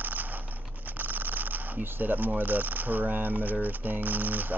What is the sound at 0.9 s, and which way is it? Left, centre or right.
Speech, right.